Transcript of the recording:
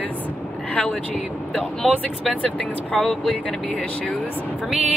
Is hella cheap. The most expensive thing is probably gonna be his shoes. For me,